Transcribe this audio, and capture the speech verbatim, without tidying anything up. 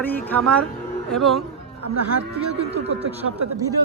খামার এবং আমরা হাট থেকেও কিন্তু প্রত্যেক সপ্তাহে ভিডিও।